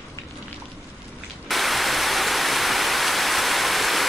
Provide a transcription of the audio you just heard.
(no speech)